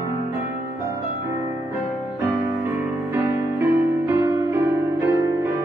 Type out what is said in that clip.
(no speech)